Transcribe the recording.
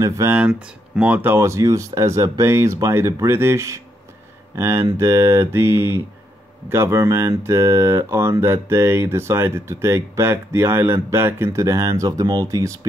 Event, Malta was used as a base by the British, and the government on that day decided to take back the island back into the hands of the Maltese.